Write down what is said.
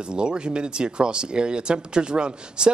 Lower humidity across the area. Temperatures around